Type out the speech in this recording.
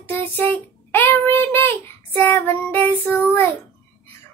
To shake every day, 7 days a week.